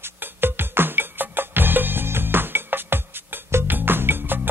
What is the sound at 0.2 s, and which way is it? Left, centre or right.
Music, right.